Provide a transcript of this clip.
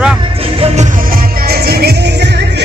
Ram.